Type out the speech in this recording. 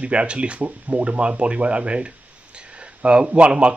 be able to lift more than my body weight overhead. One of my